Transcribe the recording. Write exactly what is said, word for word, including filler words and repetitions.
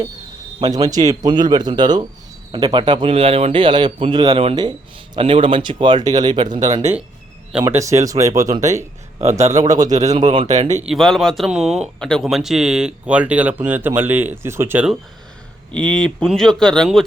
మంచి మంచి పుంజులు పెడుతుంటారు. అంటే పట్టా పుంజులు కానివ్వండి, అలాగే పుంజులు కానివ్వండి, అన్నీ కూడా మంచి క్వాలిటీ కలిగి పెడుతుంటారండి. ఏమంటే సేల్స్ కూడా అయిపోతుంటాయి. ఆ, ధరలు కూడా కొద్దిగా రీజనబుల్గా ఉంటాయండి. ఇవాళ మాత్రము అంటే ఒక మంచి క్వాలిటీ గల పుంజుని అయితే మళ్ళీ తీసుకొచ్చారు. ఈ పుంజు యొక్క రంగు.